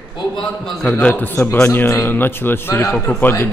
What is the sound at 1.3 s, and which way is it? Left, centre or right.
A man's voice, left.